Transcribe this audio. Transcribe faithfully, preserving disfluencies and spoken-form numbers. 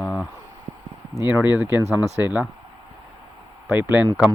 ನೀರು ಹೊಡೆಯೋದಕ್ಕೇನು ಸಮಸ್ಯೆ ಇಲ್ಲ. ಪೈಪ್ಲೈನ್.